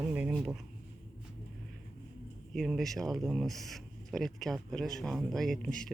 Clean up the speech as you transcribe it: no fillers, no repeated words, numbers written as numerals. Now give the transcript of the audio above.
Benim bu. 25'e aldığımız tuvalet kağıtları şu anda 70 lira.